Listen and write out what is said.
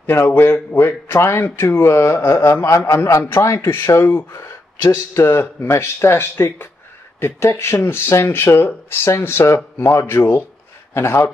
You know, we're trying to I'm trying to show just the Meshtastic detection sensor module and how